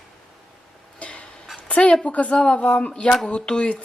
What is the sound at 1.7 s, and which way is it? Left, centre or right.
Speech, left.